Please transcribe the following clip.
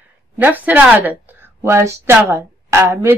نفس العدد، وهشتغل أعمدة.